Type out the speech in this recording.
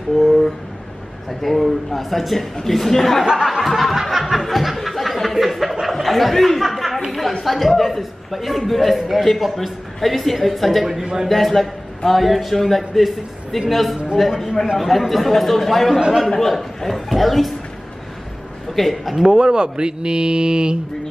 Or Sajat. Or Sajat. Okay. Sajat dancers. I agree. Sajat dancers. But is it good as K-popers? Have you seen a Sajat dance like you're showing like this signals that this was so viral around the world? At least. Okay. But what about Britney?